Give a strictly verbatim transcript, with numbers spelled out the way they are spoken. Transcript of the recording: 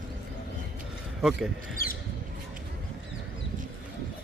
Okay.